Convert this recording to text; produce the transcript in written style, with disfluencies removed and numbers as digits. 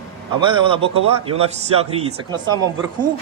А в мене вона бокова, і вона вся гріється. На самому верху.